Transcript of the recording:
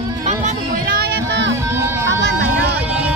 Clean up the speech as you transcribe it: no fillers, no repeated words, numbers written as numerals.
1600ឯងបង1800។